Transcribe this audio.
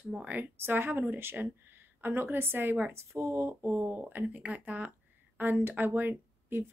Tomorrow. So I have an audition. I'm not going to say where it's for or anything like that, and I won't be.